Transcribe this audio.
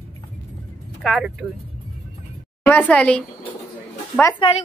Cartoon. बस खाली, बस खाली.